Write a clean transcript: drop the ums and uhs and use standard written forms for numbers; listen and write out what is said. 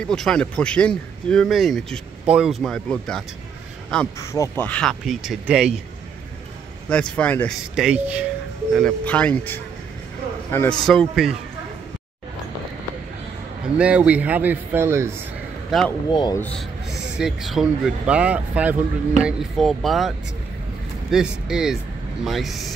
People trying to push in, you know what I mean? It just boils my blood, that. I'm proper happy today. Let's find a steak and a pint and a soapy. And there we have it, fellas. That was 600 baht, 594 baht. This is my